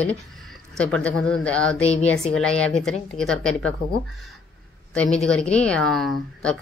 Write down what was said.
ତ ଏପଟେ ଦେଖନ୍ତୁ, ଦେଇ ବି ଆସିଗଲା ୟା ଭିତରେ ଟିକେ ତରକାରୀ ପାଖକୁ। ତ ଏମିତି କରିକିରି।